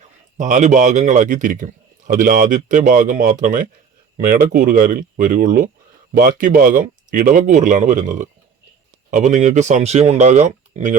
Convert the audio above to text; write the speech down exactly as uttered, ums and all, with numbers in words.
നാല് ഭാഗങ്ങളാക്കി തിരിക്കും. അതിലാദ്യത്തെ ഭാഗം മാത്രമേ മേടക്കൂറുകാരിൽ വരികയുള്ളൂ. ബാക്കി ഭാഗം ഇടവക്കൂറിലാണ് വരുന്നത്. അപ്പോൾ നിങ്ങൾക്ക് സംശയമുണ്ടാകാം, നിങ്ങൾ.